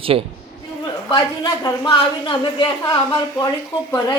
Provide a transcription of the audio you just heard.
છે. બાજુના ઘરમાં આવીને અમે બેઠા, અમારું પાણી ખૂબ ભરાઈ.